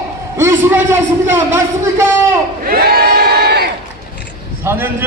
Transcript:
의심하지 않습니다. 맞습니까? 네! 4년 전.